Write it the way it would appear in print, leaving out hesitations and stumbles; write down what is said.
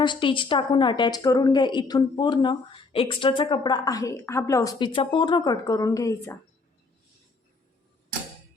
Stitch टाकून attach करून घ्या. इथून पूर्ण एक्स्ट्राचा कपडा आहे हा ब्लाऊज पीसचा पूर्ण कट करून घ्यायचा.